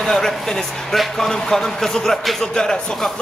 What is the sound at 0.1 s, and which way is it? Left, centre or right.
Speech, centre.